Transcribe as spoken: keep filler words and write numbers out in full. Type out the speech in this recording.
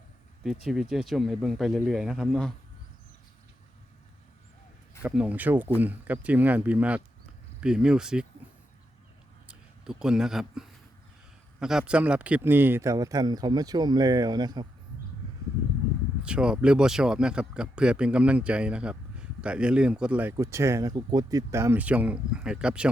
ติดชีวิตเจ๊ชมให้เบิ่งไปเรื่อยๆนะครับเนาะ กับหนองโชกุลกับทีมงานปีมาก ปีมิวสิก ทุกคนนะครับ นะครับสำหรับคลิปนี้แต่ว่าท่านเขามาชมแล้วนะครับ ชอบหรือบ่ชอบนะครับกับเพื่อเป็นกำลังใจนะครับก็อย่าลืมกดไลค์กดแชร์นะกดติดตามให้ช่องให้กับช่อง